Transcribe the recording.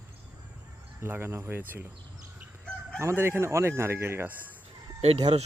লাগানো হয়েছিল। আমাদের এখানে অনেক নারিকেল গাছ। এই ঢেঁড়স।